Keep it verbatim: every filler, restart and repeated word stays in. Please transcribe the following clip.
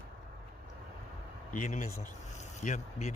Yeni mezar. Ya bir.